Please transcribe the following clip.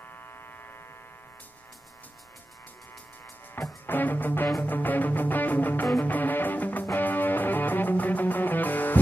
(no speech)